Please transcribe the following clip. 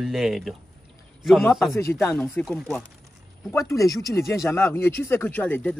L'aide. Le mois passé, je t'ai annoncé comme quoi. Pourquoi tous les jours tu ne viens jamais à réunion? Tu sais que tu as les dettes.